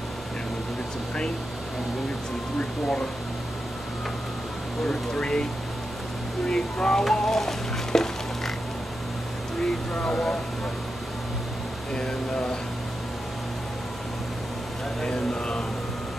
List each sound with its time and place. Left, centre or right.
5.1 s speech: centre
9.6 s speech: centre
11.9 s speech: centre
15.0 s speech: centre